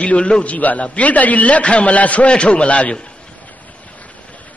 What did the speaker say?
ဒီလိုလုပ်ကြည့်ပါလား။ ပရိသတ်ကြီးလက်ခံမလား ဆွဲထုတ်မလားပြု။